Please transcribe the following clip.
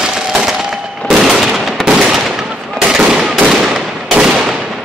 (no speech)